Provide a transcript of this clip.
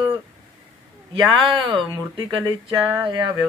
या मूर्तिकलेच्या या.